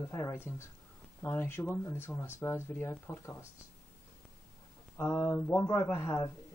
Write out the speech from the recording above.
The player ratings. My name's Siobhan and this is one of my Spurs video podcasts. One gripe I have